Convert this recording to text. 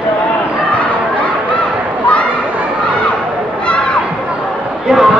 Ja.